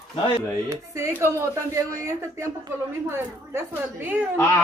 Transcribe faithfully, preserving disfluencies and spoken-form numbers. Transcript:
No, de ahí. Sí, como también en este tiempo por lo mismo de, de eso del virus. Ah.